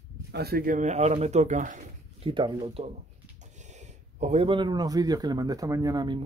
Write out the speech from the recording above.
Así que ahora me toca quitarlo todo. Os voy a poner unos vídeos que le mandé esta mañana a mi